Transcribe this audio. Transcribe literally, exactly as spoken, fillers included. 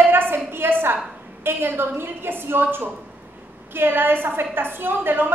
Piedras empieza en el dos mil dieciocho, que la desafectación de Loma